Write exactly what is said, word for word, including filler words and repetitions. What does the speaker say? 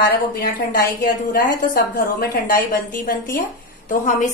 है वो बिना ठंडाई के अधूरा है, तो सब घरों में ठंडाई बनती बनती है। तो हम इस।